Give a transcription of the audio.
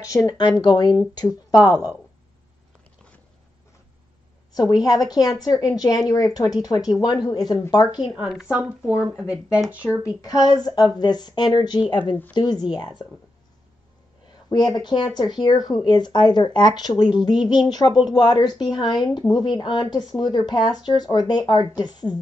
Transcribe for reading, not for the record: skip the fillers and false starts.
I'm going to follow. So we have a Cancer in January of 2021 who is embarking on some form of adventure because of this energy of enthusiasm. We have a Cancer here who is either actually leaving troubled waters behind, moving on to smoother pastures, or they are